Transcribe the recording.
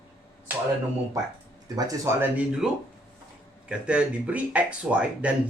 Soalan nombor 4. Kita baca soalan ni dulu. Kata diberi XY dan